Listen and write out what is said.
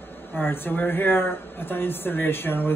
Alright, so we're here at an installation with